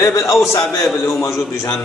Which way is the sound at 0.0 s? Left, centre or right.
Left.